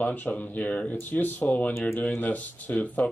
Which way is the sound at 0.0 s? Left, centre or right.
Left.